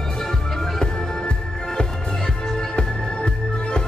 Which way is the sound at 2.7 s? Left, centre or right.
Left.